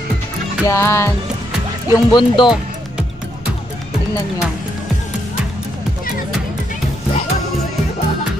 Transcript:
Yan. Yung bundok. Tingnan nyo.